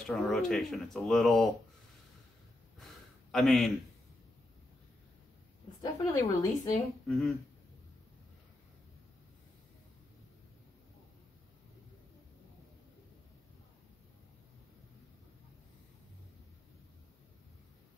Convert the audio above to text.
External rotation. It's a little, I mean. It's definitely releasing. Mm-hmm.